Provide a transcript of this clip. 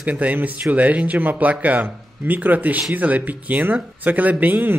50M Steel Legend é uma placa micro ATX, ela é pequena, só que ela é bem